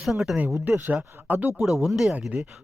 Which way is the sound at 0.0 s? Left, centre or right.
Centre.